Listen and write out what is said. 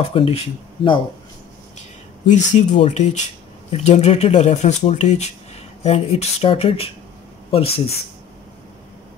Condition. Now we received voltage, it generated a reference voltage and it started pulses.